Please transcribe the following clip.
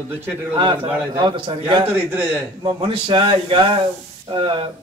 ದುಶ್ಚಟಗಳು ಬಹಳ ಇದೆ. ಹೌದು ಸರ್. ಯಾವ ತರ ಇದ್ರೆ ಮನುಷ್ಯ ಈಗ.